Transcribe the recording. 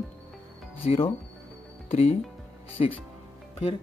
036। फिर।